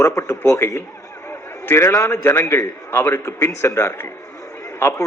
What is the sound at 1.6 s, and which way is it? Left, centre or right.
A man's voice, left.